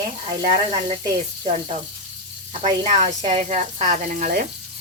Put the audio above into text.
അതിലേറെ നല്ല ടേസ്റ്റുമാണ് കേട്ടോ. അപ്പോൾ അതിനാവശ്യമായ സാധനങ്ങൾ.